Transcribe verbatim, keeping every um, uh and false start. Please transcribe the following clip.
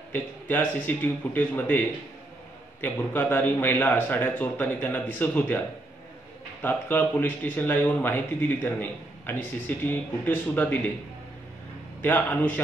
ते त्या C C T V फुटेजमध्ये त्या बुरकाधारी महिला साड्या चोरताना त्यांना दिसत होत्या. तात्काळ पोलीस स्टेशनला येऊन माहिती दिली त्यांनी आणि C C T V फुटेजसुद्धा दिले. त्या अनुषंगाने.